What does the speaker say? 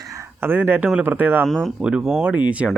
അതിന്റെ ഏറ്റവും വലിയ പ്രത്യേകത, അന്ന് ഒരുപാട് ഈച്ചയുണ്ട്.